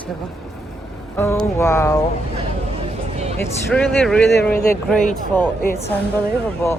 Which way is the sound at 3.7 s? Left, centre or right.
Centre.